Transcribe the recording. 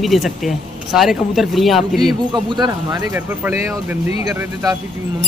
भी दे सकते हैं, सारे कबूतर फ्री हैं आपके लिए। वो कबूतर हमारे घर पर पड़े हैं और गंदगी कर रहे थे काफ़ी।